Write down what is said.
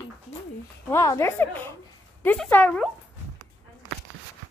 Wow, this is our room.